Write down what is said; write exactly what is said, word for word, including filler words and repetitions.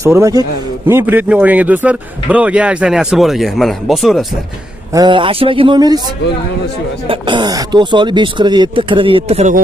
To'g'rimi aka? Ming pul yetmay qolganga do'stlar, birovga ajdaniyasi bor ekan. Mana bosaverasizlar. Ashim aka nomeringiz? to'qson besh qirq yetti qirq yetti qirq.